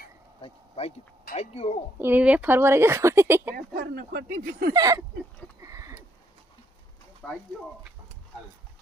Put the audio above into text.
ભાગ્યો ભાગ્યો. એની વેફર વરે. વેફર ને ખોટી. ભાગ્યો.